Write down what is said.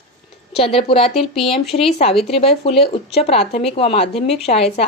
चंद्रपुरातील PM Shri Savitribai Phule उच्च प्राथमिक व माध्यमिक शाळेचा.